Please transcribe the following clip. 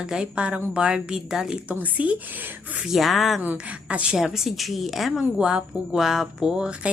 Parang Barbie doll itong si Fyang. At syempre si GM, ang gwapo-gwapo.